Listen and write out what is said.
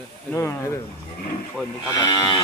No, no, no. Oh, ini kabar.